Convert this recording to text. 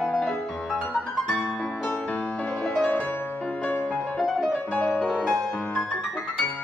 (no speech)